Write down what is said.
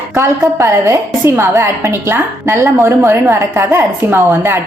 1/4 cup அளவு அரிசி மாவு ஆட் பண்ணிக்கலாம். நல்லா மொறு மொறுன்னு வரக்காக அரிசி மாவு வந்து ஆட்